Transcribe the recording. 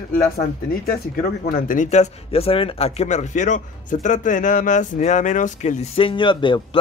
Las antenitas, y creo que con antenitas ya saben a qué me refiero. Se trata de nada más ni nada menos que el diseño de